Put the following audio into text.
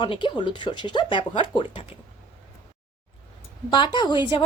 অনেকে হলুদ সর্ষেটা ব্যবহার করে থাকেন। বাটা হয়ে যাওয়ার।